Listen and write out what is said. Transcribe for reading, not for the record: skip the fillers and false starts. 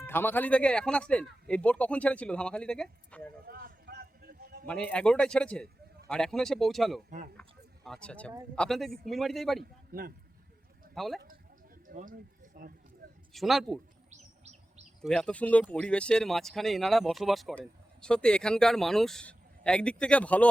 ধামাখালি থেকে এখন আসলেন? এই বোট কখন ছেড়েছিল ধামাখালি থেকে? মানে 11টায় ছেড়েছে আর এখন এসে পৌঁছালো। হ্যাঁ। আচ্ছা আচ্ছা, আপনাদের কি কুমিরমারিতেই বাড়ি? না। তাহলে সোনারপুর। তো এত সুন্দর পরিবেশের মাঝখানে এনারা বসবাস করেন। সত্যি এখানকার মানুষ একদিক থেকে ভালো।